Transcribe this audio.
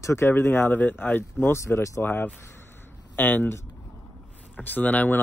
Took everything out of it. Most of it I still have. And so then I went